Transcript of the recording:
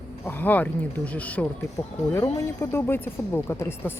Гарні дуже шорти по кольору, мені подобається. Футболка 340.